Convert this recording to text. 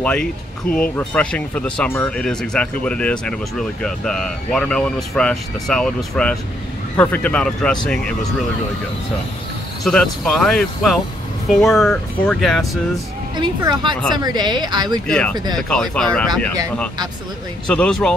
Light, cool, refreshing for the summer. It is exactly what it is, and it was really good. The watermelon was fresh, the salad was fresh, perfect amount of dressing. It was really, really good. So that's four gases. I mean, for a hot summer day, I would go for the cauliflower wrap again. Absolutely. So those were all